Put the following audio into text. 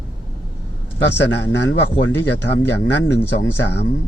ลักษณะนั้นว่าควรที่จะทำอย่างนั้น 1 2 3